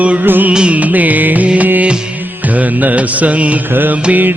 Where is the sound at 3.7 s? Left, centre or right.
Right.